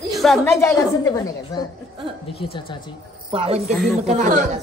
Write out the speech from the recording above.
Sir नहीं जाएगा से नहीं बनेगा सर। देखिए चाचा जी, पावन के दिन में केना जाएगा?